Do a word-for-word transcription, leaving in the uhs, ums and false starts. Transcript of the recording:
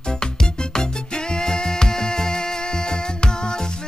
Hang on,